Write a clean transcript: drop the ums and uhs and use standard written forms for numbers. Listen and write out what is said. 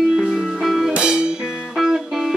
(no speech)